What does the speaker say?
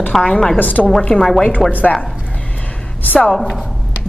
Time. I was still working my way towards that. So.